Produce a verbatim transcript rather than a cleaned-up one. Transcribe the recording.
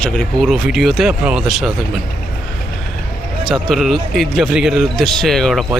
আশা করি পুরো ভিডিওতে আপনারা আমাদের সাথে থাকবেন। চাঁদপুরের ঈদগাহ ফেরিঘাটের উদ্দেশ্যে এগারোটা।